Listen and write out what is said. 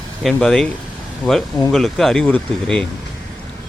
என்பதை உங்களுக்கு அறிவுறுத்துகிறேன்.